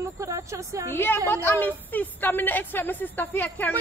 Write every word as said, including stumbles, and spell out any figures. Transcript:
I could have trust you. Yeah, but I'm his sister. I don't expect my sister to carry.